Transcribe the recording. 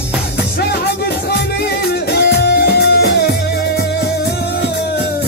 ساعة بتقولي.